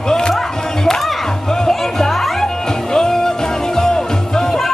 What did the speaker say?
Clap, clap. Hands up.